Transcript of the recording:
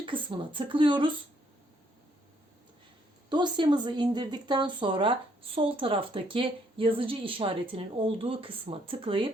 Kısmına tıklıyoruz. Dosyamızı indirdikten sonra sol taraftaki yazıcı işaretinin olduğu kısma tıklayıp